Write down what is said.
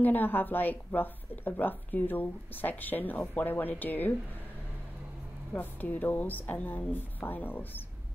I'm gonna have like a rough doodle section of what I want to do. Rough doodles and then finals.